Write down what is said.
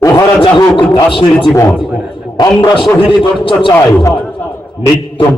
উহারা চাহুক দাসের জীবন, আমরা শহীদি দরজা চাই। নিত্য।